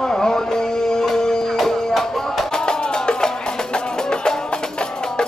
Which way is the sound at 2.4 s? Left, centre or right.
Left.